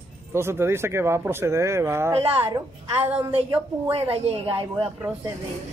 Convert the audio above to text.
Entonces usted dice que va a proceder, va... Claro, a donde yo pueda llegar voy a proceder.